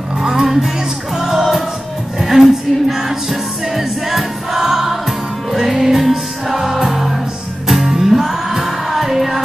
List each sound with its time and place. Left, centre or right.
0.2 s music: centre